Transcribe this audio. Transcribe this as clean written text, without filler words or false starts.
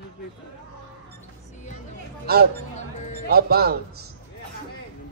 Out of bounds.